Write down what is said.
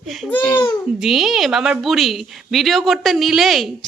ডিম। আমার বুড়ি ভিডিও করতে নিলেই।